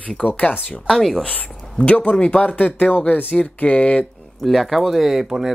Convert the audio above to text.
Casio. Amigos, yo por mi parte tengo que decir que le acabo de poner